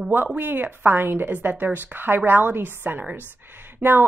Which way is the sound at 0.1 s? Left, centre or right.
Right.